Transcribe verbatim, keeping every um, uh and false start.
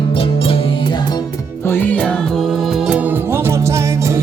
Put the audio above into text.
Hoia, hoia, ho. One more time.